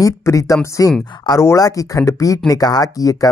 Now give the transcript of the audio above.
प्रीतम सिंह अरोड़ा की खंडपीठ ने कहा कि ये